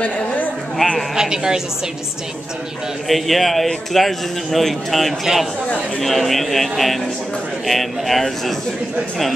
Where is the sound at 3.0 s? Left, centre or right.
Centre.